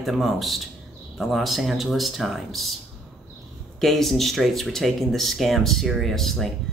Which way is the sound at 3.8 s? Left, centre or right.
Centre.